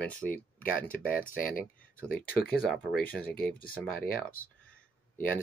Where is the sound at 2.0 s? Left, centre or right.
Centre.